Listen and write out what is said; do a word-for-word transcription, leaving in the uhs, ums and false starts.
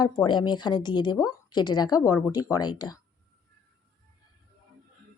তারপরে আমি এখানে দিয়ে দেব কেটে রাখা বরবটি কড়াইটা।